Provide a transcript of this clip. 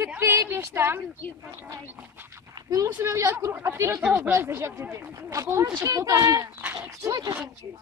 Ty běž tam. My musíme udělat kruh a ty do toho vlezeš, jak kdyby. A potom se to potáhne. Pojďte.